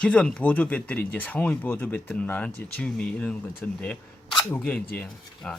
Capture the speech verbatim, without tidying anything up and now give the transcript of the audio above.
기존 보조 배터리, 이제 상호의 보조 배터리나 이제 지움이 이런 건데, 요게 이제 아,